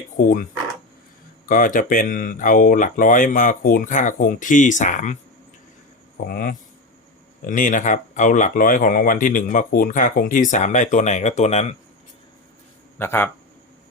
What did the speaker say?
คูณ ก็จะเป็นเอาหลักร้อยมาคูณค่าคงที่ 3 ของ นี่นะครับ เอาหลักร้อยของรางวัลที่ 1 มาคูณค่าคงที่ 3 ได้ตัวไหนก็ตัวนั้น นะครับ